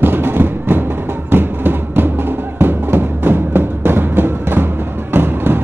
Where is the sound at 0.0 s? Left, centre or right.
Right.